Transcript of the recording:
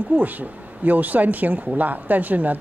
故事有酸甜苦辣，但是呢。